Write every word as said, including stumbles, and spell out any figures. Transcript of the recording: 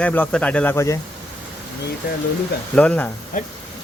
काय ब्लॉगचं टायटल दाखवायचे? मी इथं लोलू का? लोल ना. हट.